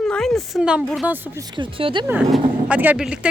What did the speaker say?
Aynısından buradan su püskürtüyor, değil mi? Hadi gel birlikte.